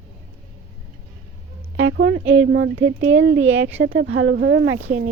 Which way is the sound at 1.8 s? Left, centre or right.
Right.